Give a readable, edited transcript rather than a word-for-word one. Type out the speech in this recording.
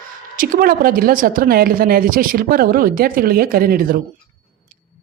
ಚಿಕ್ಕಬಳ್ಳಾಪುರ ಜಿಲ್ಲಾ ಸತ್ರ ನ್ಯಾಯಾಲಯದ ನ್ಯಾಯಾಧೀಶೆ ಶಿಲ್ಪಾರವರು ವಿದ್ಯಾರ್ಥಿಗಳಿಗೆ ಕರೆ ನೀಡಿದರು.